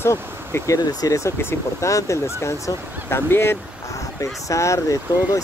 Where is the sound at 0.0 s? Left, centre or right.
Left.